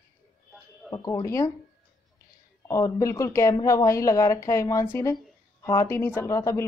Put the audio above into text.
पकौड़ियाँ। और बिल्कुल कैमरा वहीं लगा रखा है हिमांशी ने, हाथ ही नहीं चल रहा था बिल्कुल।